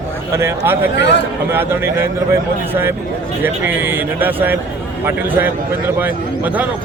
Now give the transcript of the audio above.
અને આ તકે અમે આદરણીય નરેન્દ્રભાઈ મોદી સાહેબ, જેપી નડ્ડા સાહેબ, પાટીલ સાહેબ, ભૂપેન્દ્રભાઈ બધાનો.